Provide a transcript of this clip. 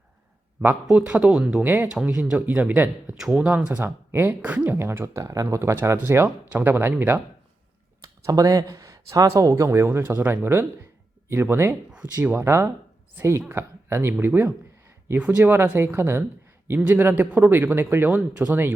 막부 타도 운동의 정신적 이념이 된 존왕사상에 큰 영향을 줬다라는 것도 같이 알아두세요. 정답은 아닙니다. 3번에 사서오경 외운을 저술한 인물은 일본의 후지와라 세이카라는 인물이고요. 이 후지와라 세이카는 임진왜란때 포로로 일본에 끌려온 조선의